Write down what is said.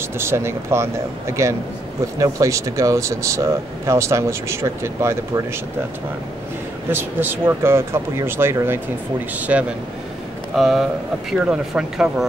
Descending upon them, again, with no place to go since Palestine was restricted by the British at that time. This work, a couple years later, 1947, appeared on the front cover.